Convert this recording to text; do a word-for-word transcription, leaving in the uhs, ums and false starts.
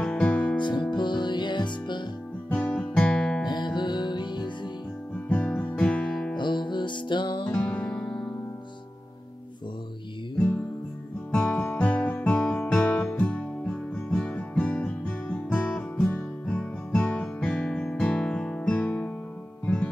Simple, yes, but never easy. Over stones for you.